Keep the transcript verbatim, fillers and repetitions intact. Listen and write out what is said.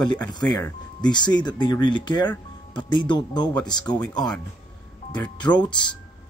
Unfair. They say that they really care, but they don't know what is going on. Their throats.